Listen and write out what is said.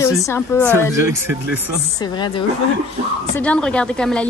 Aussi un peu. Ça, on dirait que c'est de l'essence. C'est vrai de ouf. C'est bien de regarder quand même la